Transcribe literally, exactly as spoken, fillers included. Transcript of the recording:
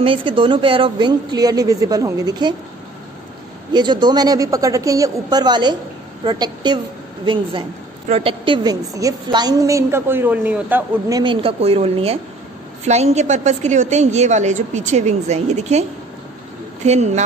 हमें इसके दोनों pair of wing clearly visible होंगे। देखिए ये जो दो मैंने अभी पकड़ रखे हैं ये ऊपर वाले प्रोटेक्टिव विंग्स हैं, प्रोटेक्टिव विंग्स। ये फ्लाइंग में इनका कोई रोल नहीं होता, उड़ने में इनका कोई रोल नहीं है, फ्लाइंग के पर्पस के लिए होते हैं ये वाले जो पीछे विंग्स हैं। ये देखिए थिन।